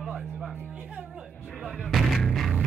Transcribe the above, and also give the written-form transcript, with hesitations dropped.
Yeah, right.